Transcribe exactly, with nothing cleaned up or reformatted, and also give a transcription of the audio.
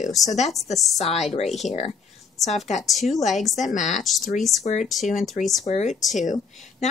So that's the side right here. So I've got two legs that match, three square root two and three square root two. Now